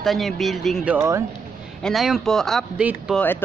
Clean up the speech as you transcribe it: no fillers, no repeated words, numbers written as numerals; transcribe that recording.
Kita nyo yung building doon. And ayun po, update po. Ito.